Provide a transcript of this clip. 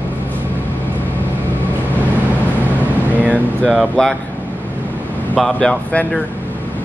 And black bobbed out fender.